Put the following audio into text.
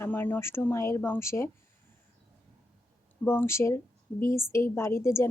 আমার নষ্ট মায়ের বংশের বীজ এই বাড়িতে যেন।